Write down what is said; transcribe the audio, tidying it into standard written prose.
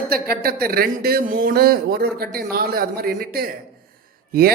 அடுத்த கட்டத்தை 2, 3, ஒரு ஒரு கட்டையும் 4 அது மாதிரி எண்ணிட்டு.